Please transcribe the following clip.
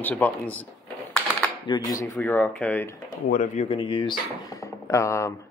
Buttons you're using for your arcade, whatever you're going to use.